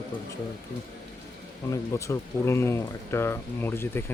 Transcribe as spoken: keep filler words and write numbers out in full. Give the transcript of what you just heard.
আর কি। অনেক বছর পুরনো একটা মসজিদ এখানে।